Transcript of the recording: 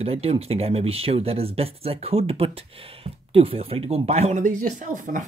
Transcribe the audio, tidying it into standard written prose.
I don't think I maybe showed that as best as I could, but do feel free to go and buy one of these yourself and have